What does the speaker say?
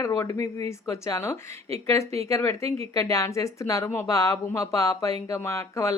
Road మీద తీసుకొచ్చాను. ఇక్కడ స్పీకర్ పెడితే ఇంక ఇక్కడ డాన్స్ చేస్తున్నారు మా బాబు, మా పాప, ఇంకా మా అక్క వాళ్ళ.